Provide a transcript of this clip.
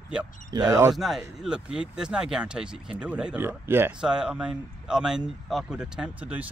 Yep. You know, there's no guarantees that you can do it either, right? Yeah. So I mean, I could attempt to do